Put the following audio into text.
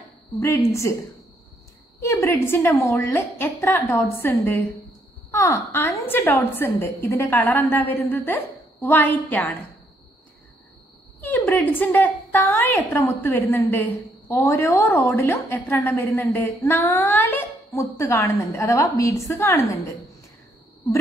Bridge. ഈ ബ്രിഡ്ജിന്റെ മുകളിൽ എത്ര ഡോട്ട്സ് ഉണ്ട്? 5 ഡോട്ട്സ് ഉണ്ട്. ഇതിന്റെ കളർ എന്താ വരുന്നത്? വൈറ്റ് ആണ്. ഈ ബ്രിഡ്ജിന്റെ താഴെ എത്ര മുത്ത് വരുന്നുണ്ട്? ഓരോ റോഡിലും എത്ര എണ്ണം വരുന്നുണ്ട്? 4 മുത്ത് കാണുന്നുണ്ട്, അഥവാ ബീഡ്സ് കാണുന്നുണ്ട്.